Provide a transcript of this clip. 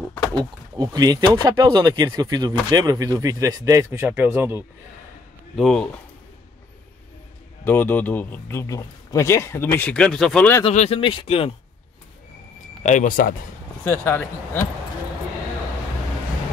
O cliente tem um chapéuzão daqueles que eu fiz o vídeo. Lembra? Eu fiz o vídeo do S10 com o chapéuzão do como é que é? Do mexicano. O pessoal falou, né? Estamos parecendo mexicano. Aí, moçada. O que vocês acharam aí? Hã?